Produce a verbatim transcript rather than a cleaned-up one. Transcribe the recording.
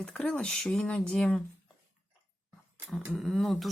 Відкрила, що іноді, ну, дуже.